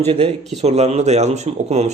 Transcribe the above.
Önce de ki sorularını da yazmışım, okumamışım.